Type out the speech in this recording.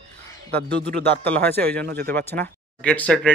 তার দুটো দাঁত তোলা হয়েছে, ওই জন্য যেতে পারছে না। Get set.